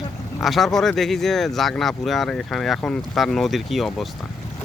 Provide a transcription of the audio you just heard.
আসার পরে দেখি যে জাগনাপুরে আর এখানে এখন তার নদীর কি অবস্থা।